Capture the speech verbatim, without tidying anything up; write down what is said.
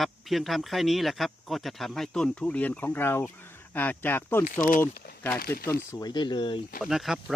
เพียงทำแค่นี้แหละครับ ก็จะทำให้ต้นทุเรียนของเรา จากต้นโทรมกลายเป็นต้นสวยได้เลยนะครับ.